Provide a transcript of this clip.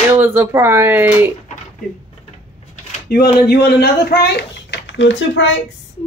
It was a prank. You want another prank? You want two pranks?